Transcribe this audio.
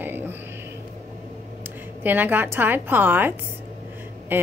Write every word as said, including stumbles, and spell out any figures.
Then I got Tide Pods.